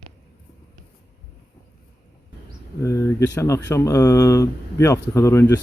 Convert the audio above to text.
Geçen akşam bir hafta kadar önce.